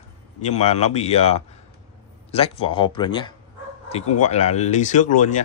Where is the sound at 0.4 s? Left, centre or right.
Centre.